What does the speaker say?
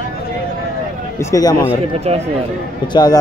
इसके क्या मांग रहे? 50,000। 50,000।